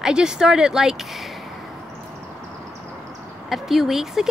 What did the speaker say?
I just started like a few weeks ago.